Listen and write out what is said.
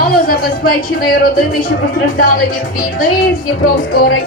Малозабезпеченої родини, що постраждали від війни з Дніпровського району.